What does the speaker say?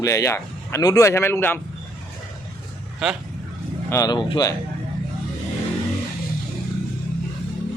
แลยากอันนู้นด้วยใช่ไหมลุงดำ ฮะ เดี๋ยวผมช่วย